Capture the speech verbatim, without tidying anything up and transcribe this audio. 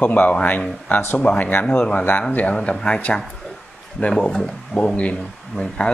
Không bảo hành, à, số bảo hành ngắn hơn và giá nó rẻ hơn tầm hai trăm. Đây bộ bộ nghìn mình khá.